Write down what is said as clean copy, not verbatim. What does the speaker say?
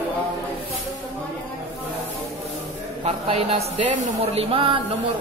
Partai Nasdem nomor 5, nomor